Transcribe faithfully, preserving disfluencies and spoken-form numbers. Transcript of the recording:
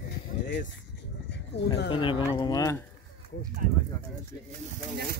Eres una. Ahí pondré como como ah.